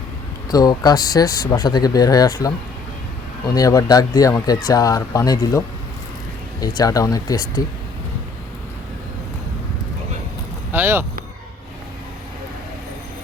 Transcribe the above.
তো কাজ শেষ, বাসা থেকে বের হয়ে আসলাম। উনি আবার ডাক দিয়ে আমাকে চা আর পানি দিল। এই চাটা অনেক টেস্টি। আয়ো।